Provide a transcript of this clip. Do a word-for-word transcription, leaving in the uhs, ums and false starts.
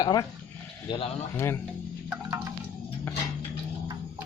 Apa? Jalan. Amin.